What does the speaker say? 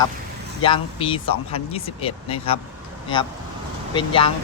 ยางปี 2021 นะครับ นะครับ เป็นยาง